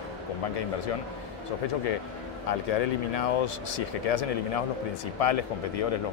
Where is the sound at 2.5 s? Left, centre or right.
Left.